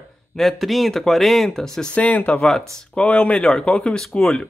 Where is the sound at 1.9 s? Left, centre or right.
Left.